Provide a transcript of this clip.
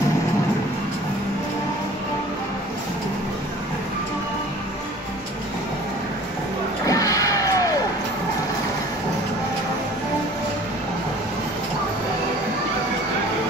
(no speech)